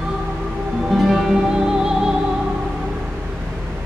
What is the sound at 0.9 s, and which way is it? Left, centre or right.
Music, centre.